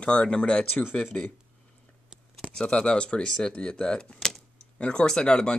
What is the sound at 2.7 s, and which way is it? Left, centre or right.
Speech, centre.